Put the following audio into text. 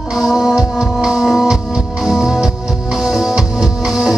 (no speech)